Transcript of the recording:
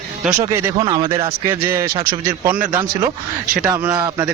দর্শক, এই দেখুন আমাদের আজকের যে শাকসবজির পণ্যের দাম ছিল সেটা আমরা আপনাদের।